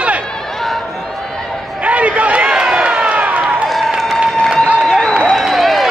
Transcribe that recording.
There you go! Yeah!